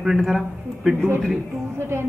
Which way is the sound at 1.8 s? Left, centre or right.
Right.